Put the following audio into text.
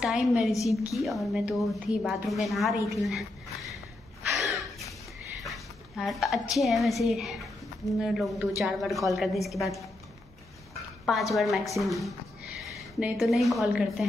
Time मैं receive की और मैं तो थी बाथरूम में नहा रही थी मैं। यार अच्छे हैं वैसे लोग, 2-4 बार कॉल करते हैं, इसके बाद 5 बार मैक्सिमम, नहीं तो नहीं कॉल करते हैं।